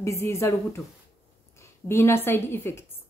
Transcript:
Biziyiza lubuto, birina side effects.